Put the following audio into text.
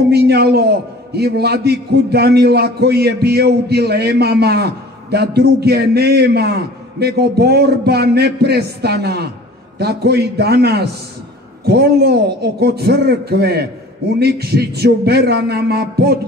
Pominjalo i vladiku Danila koji je bio u dilemama da druge nema, nego borba neprestana. Tako i danas kolo oko crkve u Nikšiću, Beranama,